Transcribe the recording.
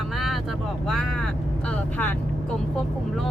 ม่าจะบอกว่า ผ่านกรมควบคุมโรค